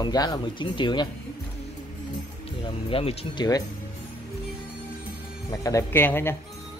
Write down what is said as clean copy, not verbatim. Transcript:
Giá là 19 triệu nha. Thì là giá 19 triệu ấy. Mặt đẹp keng hết nha.